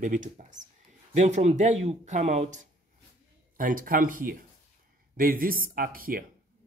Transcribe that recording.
Baby to pass. Then from there you come out and come here. There's this arc here.